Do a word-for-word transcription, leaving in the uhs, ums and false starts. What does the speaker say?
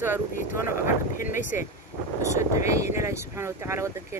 Aruuriyey toona abaarka bixin mayse. Usoo duceeyey in Ilaahay subxaana watacaala waddankeena.